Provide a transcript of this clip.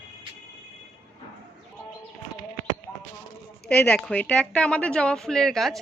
এই দেখো, এটা একটা আমাদের জবা ফুলের গাছ।